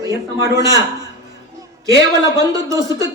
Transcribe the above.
ಪ್ರಯತ್ನ ಮಾಡೋಣ. ಕೇವಲ ಬಂದದ್ದು ಸುಖ.